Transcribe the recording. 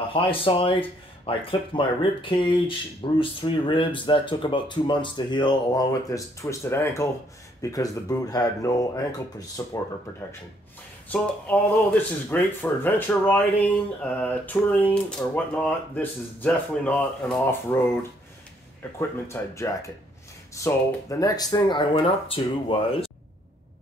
High side. I clipped my rib cage, bruised 3 ribs. That took about 2 months to heal, along with this twisted ankle because the boot had no ankle support or protection. So although this is great for adventure riding, touring or whatnot, this is definitely not an off-road equipment type jacket. So the next thing I went up to was